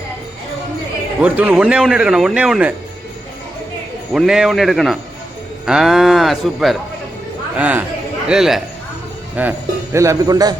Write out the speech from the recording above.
ஒரு துணி ஒன்றே ஒன்று எடுக்கணும். ஒன்றே ஒன்று, ஒன்றே ஒன்று எடுக்கணும். ஆ, சூப்பர். ஆ, இல்லை இல்லை, ஆ, இல்லை, அப்படி கொண்ட.